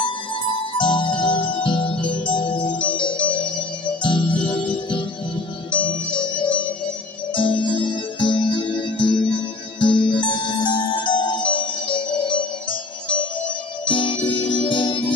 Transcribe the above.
(no speech)